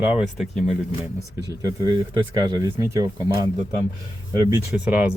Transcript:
Справи з такими людьми? Ну скажіть, от хтось каже, візьміть його в команду, там робіть щось разом.